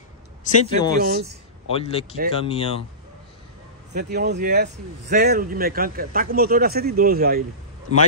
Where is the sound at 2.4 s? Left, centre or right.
Centre.